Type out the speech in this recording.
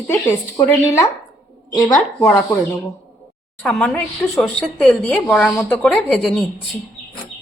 Paste করে নিলাম। এবার বড়া করে নেব। সামান্য একটু সর্ষের তেল দিয়ে বড়ার মতো করে ভেজে নিচ্ছি।